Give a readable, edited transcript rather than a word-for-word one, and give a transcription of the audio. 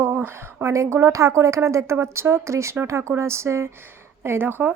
অনেকগুলো ঠাকুর এখানে দেখতে পাচ্ছ, কৃষ্ণ ঠাকুর আছে, এই দেখো।